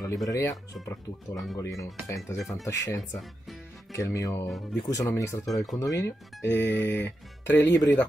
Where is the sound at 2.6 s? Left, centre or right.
Left.